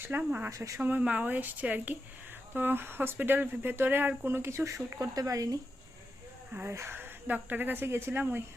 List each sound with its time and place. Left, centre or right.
0.2 s speech: centre
0.5 s speech: right
0.8 s speech: right
6.7 s speech: right